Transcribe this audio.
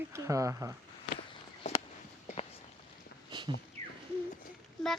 হ্যাঁ হ্যাঁ।